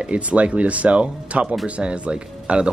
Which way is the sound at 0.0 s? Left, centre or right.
Right.